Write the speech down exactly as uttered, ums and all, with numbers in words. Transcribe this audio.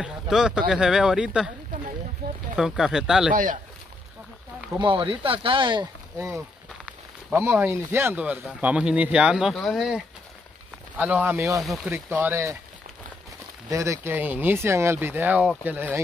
Todo esto que se ve ahorita son cafetales. Vaya, como ahorita acá en, en, vamos iniciando, ¿verdad? Vamos iniciando. Entonces, a los amigos suscriptores, desde que inician el video, que le den